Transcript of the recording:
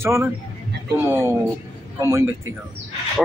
Como investigador.